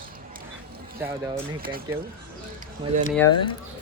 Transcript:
જાઓ જાઓ, નહીં કાંઈ કેવું, મજા નહીં આવે.